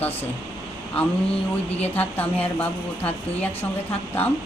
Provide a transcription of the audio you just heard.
আছে। আমি ওইদিকে থাকতাম, হ্যাঁ বাবু থাকতো, একসঙ্গে থাকতাম।